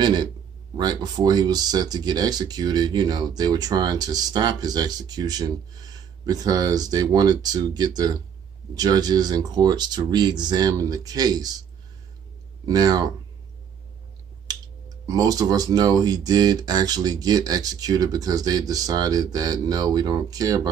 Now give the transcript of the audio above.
Minute, right before he was set to get executed, you know, they were trying to stop his execution because they wanted to get the judges and courts to re-examine the case. Now, most of us know he did actually get executed because they decided that, no, we don't care about